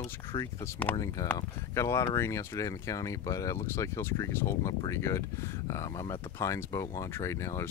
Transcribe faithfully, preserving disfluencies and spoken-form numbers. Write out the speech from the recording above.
Hills Creek this morning. Uh, got a lot of rain yesterday in the county, but it looks like Hills Creek is holding up pretty good. Um, I'm at the Pines boat launch right now. There's